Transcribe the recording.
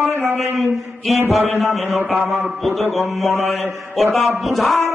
নামেন, কিভাবে নামেন, ওটা আমার বোধগম্য নয়, ওটা বুঝার।